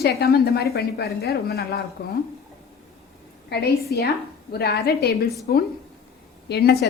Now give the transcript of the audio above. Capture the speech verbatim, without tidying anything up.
சேர்க்காம இந்த மாதிரி பண்ணி பாருங்கள், ரொம்ப நல்லாயிருக்கும். கடைசியாக ஒரு அரை டேபிள் ஸ்பூன் எண்ணெய்.